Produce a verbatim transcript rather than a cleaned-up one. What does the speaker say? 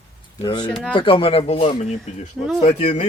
Я, Товщина. Така в мене була, мені підійшла. Ну, Кстати, не.